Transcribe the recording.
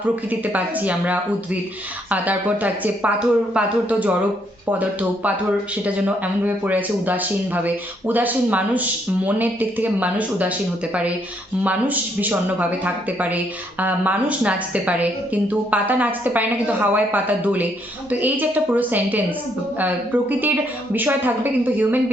প্রকৃতিতে পাচ্ছি আমরা উদ্ভিদ। তারপর থাকছে পাথর, পাথর তো জড় পদার্থ, পাথর সেটা যেন এমনভাবে পড়ে আছে উদাসীনভাবে। উদাসীন মানুষ, মনের দিক থেকে মানুষ উদাসীন হতে পারে, মানুষ বিষণ্ণভাবে থাকতে পারে, মানুষ নাচতে পারে, কিন্তু পাতা নাচতে পারে না, কিন্তু হাওয়ায় পাতা দোলে। তো এই যে একটা পুরো সেন্টেন্স, প্রকৃতির বিষয় থাকবে কিন্তু হিউম্যান।